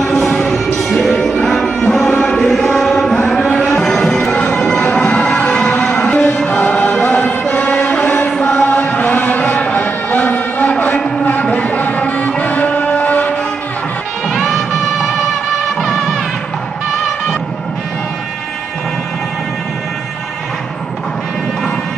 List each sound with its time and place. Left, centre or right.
0.0 s music: centre
2.3 s chant: centre
3.8 s music: centre
4.7 s music: left
6.0 s music: left
6.7 s chant: left
7.1 s music: left
10.7 s a sound: left
14.3 s music: centre